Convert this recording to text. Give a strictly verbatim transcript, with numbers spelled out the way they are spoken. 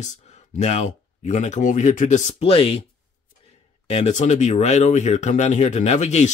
Now, you're gonna come over here to display, and it's gonna be right over here. Come down here to navigation.